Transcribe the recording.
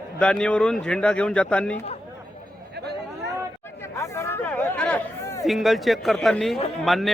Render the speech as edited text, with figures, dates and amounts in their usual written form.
दानीवरून झेंडा घेऊन जाताना, सिंगल चेक करताना मान्य.